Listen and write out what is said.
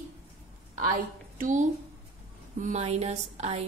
I2 minus I.